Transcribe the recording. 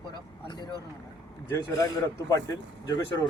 परब अंधेरीवरून आलो. जय शिवराय, मी रत्तू पाटील, जोगेश्वर.